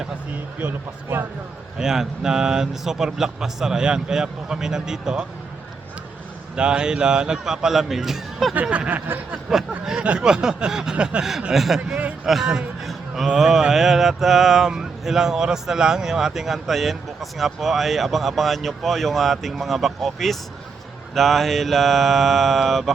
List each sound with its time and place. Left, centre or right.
0.6 s speech: right
1.8 s a man's voice: centre
6.6 s a man's voice: centre
8.9 s speech: right
9.5 s a man's voice: centre